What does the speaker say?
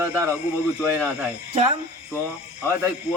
તાર હગુ બગુ ચોય ના થાય. ચમ? તો હવે તારી.